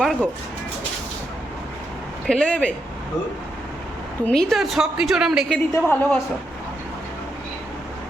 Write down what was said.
গো ফেলে দেবে? তুমি তো সব কিছু ওরম রেখে দিতে ভালোবাসো।